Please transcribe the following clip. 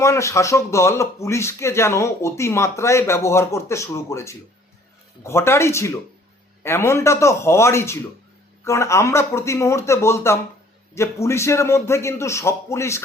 শাসক দল পুলিশকে যেন অতিমাত্রায় ব্যবহার করতে শুরু করেছিল। ঘটারই ছিল, এমনটা তো হওয়ারই ছিল। কারণ আমরা প্রতি মুহূর্তে বলতাম যে পুলিশের মধ্যে কিন্তু সব পুলিশ।